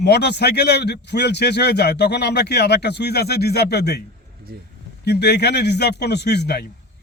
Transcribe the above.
Motor সাইকেলে fuel শেষ হয়ে যায়, তখন আমরা কি আর একটা সুইচ আছে রিজার্ভে দেই, কিন্তু এইখানে রিজার্ভ কোনো সুইচ নাই।